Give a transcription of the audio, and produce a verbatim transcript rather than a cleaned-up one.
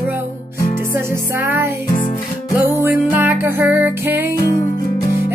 Grow to such a size, blowing like a hurricane.